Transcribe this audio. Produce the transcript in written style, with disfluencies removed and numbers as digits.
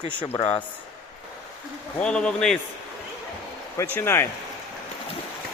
Щоб раз. Голову вниз. Починай.